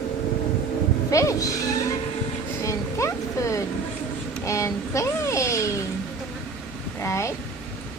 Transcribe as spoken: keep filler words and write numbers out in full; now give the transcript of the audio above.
Fish and cat food and clay. Right?